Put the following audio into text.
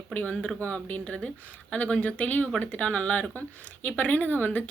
எப்படி வந்திருக்கும் அப்படின்றது அதை கொஞ்சம் தெளிவுபடுத்திட்டா நல்லாயிருக்கும். இப்போ ரேணுகா வந்து.